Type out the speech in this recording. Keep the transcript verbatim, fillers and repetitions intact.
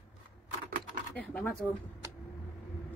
Yeah, my mouth oh.